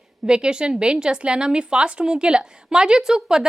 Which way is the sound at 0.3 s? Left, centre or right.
Centre.